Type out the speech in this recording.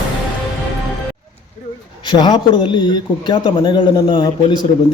ಶಹಾಪುರದಲ್ಲಿ ಕುಖ್ಯಾತ ಮನೆಗಳ್ಳನನ್ನ ಪೊಲೀಸರು.